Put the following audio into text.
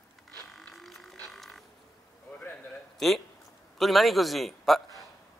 Lo vuoi prendere? Sì. Tu rimani così.